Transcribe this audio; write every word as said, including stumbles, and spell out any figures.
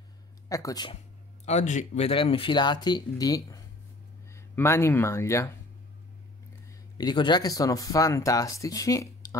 Eccoci, oggi vedremo i filati di Mani in Maglia. Vi dico già che sono fantastici.